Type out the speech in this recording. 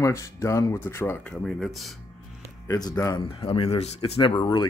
Much done with the truck. I mean, it's done. I mean, it's never really